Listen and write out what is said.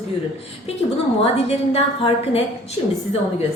Bir ürün. Peki bunun muadillerinden farkı ne? Şimdi size onu göstereyim.